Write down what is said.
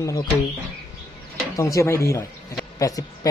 มันก็คือ ต้องเชื่อมให้ดีหน่อยนะครับ